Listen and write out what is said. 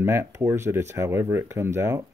Matt pours it, it's however it comes out.